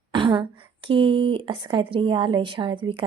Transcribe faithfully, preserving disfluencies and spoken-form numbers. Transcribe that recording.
की असं काहीतरी आलं आहे शाळेत विकाय.